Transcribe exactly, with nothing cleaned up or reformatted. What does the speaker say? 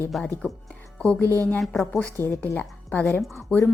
ബാധിക്കും. കോകിലയെ ഞാൻ പ്രൊപ്പോസ് ചെയ്തിട്ടില്ല. പകരം ഒരു.